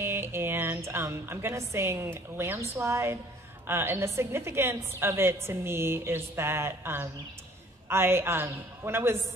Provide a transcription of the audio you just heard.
And I'm gonna sing Landslide. And the significance of it to me is that when I was